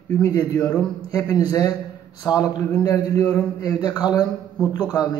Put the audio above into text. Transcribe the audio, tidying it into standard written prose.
ümit ediyorum. Hepinize sağlıklı günler diliyorum. Evde kalın, mutlu kalın.